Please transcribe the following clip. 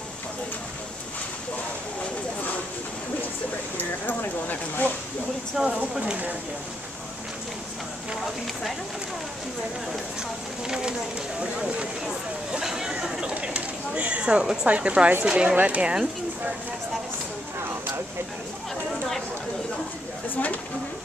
We just sit right here. I don't want to go in there and like. Well, it's not open in there yet. So it looks like the brides are being let in. This one? Mm-hmm.